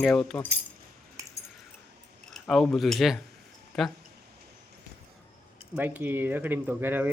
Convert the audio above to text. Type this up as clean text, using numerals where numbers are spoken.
આવ્યો તો આવું બધું છે કા. બાકી રખડીને તો ઘરે.